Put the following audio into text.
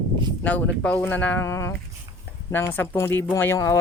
Nagpauna ng 10,000 ngayong.